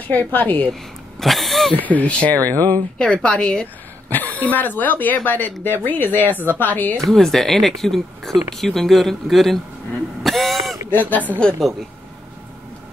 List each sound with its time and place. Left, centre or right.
0.1 s speech: left
1.2 s a sound: centre
1.9 s speech: left
3.0 s a woman's voice: centre
4.1 s speech: left
7.1 s speech: centre
10.2 s throat clearing: centre
10.9 s speech: left